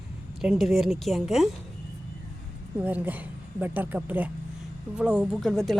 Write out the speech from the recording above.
ரெண்டு பேர் நிற்காங்க. பாருங்க, பட்டர் கப்பில் இவ்வளோ பூக்கள் பற்றி.